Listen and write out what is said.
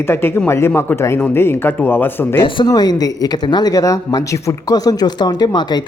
3:30కి మళ్ళీ మాకు ట్రైన్ ఉంది, ఇంకా 2 అవర్స్ ఉంది. దర్శనం అయింది, ఇక తినాలి కదా. మంచి ఫుడ్ కోసం చూస్తా ఉంటే మాకైతే.